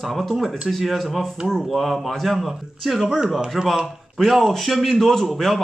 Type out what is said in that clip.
咱们东北的这些什么腐乳啊、麻酱啊，借个味儿吧，是吧？不要喧宾夺主，不要把。